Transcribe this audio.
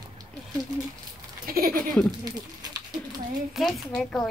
What is this wiggly?